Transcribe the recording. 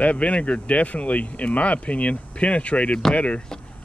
That vinegar definitely, in my opinion, penetrated better.